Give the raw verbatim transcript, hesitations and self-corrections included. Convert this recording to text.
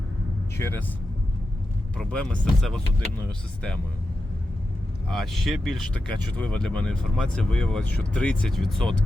через проблеми з серцево-судинною системою. А ще більш така чутлива для мене інформація виявилася, що тридцять відсотків.